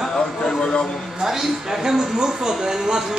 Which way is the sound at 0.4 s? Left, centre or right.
Centre.